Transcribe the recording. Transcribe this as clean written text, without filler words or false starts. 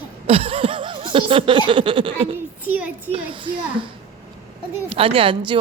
아니, 지워, 지워, 지워. 어디 갔어? 아니, 안 지워.